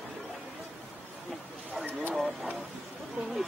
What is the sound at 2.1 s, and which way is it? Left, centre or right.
Speech, centre.